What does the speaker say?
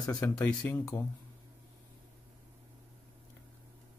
65.